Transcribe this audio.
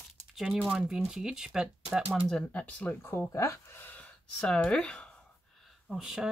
genuine vintage, but that one's an absolute corker. So I'll show